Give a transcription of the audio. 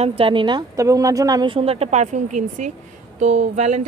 জানি না, তবে ওনার জন্য আমি সুন্দর একটা পারফিউম কিনছি। তো ভ্যালেন্টাইন।